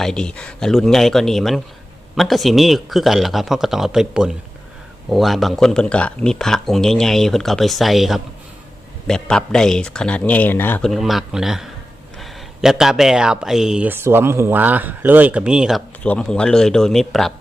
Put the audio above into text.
ายดีแต่รุ่นใหญ่ก็นี่มันก็สิมีคือกันล่ะครับเราก็ต้องเอาไปปน เพราะว่าบางคนเพิ่นก็มีพระองค์ใหญ่ๆเพิ่นก็เอาไปใส่ครับ แบบปรับได้ขนาดใหญ่นะเพิ่นก็มักนะ แล้วก็แบบไอ้สวมหัวเลยก็มีครับ สวมหัวเลยโดยไม่ปรับ